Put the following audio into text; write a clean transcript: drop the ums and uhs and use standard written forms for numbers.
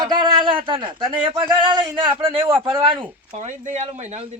પગાર આલે તને એ પગાર આલે, એને આપણે નહીં વાપરવાનું. પાણી જ નહીં આલું મહિના સુધી.